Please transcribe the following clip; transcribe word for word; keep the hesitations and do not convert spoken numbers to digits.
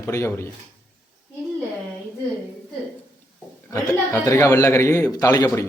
பொரிக்க போறீங்க? இல்ல, இது இது கத்த கத்திரிக்காய் வெள்ளைக்கறிக்கு தாளிக்க போறீங்க.